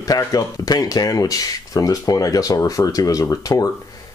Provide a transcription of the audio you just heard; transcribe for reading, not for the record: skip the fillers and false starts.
Pack up the paint can, which from this point I guess I'll refer to as a retort.